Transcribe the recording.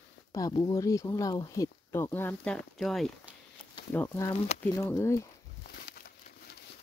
ป่าบลูเบอร์รี่ของเราเห็ดดอกงามจ้ะจ้อย ดอกงามพี่น้องเอ้ย